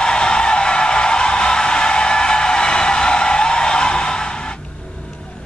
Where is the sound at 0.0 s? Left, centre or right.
Left.